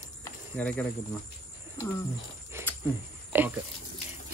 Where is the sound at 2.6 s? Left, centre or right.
Centre.